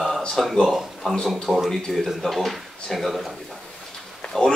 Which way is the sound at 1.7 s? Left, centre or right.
Centre.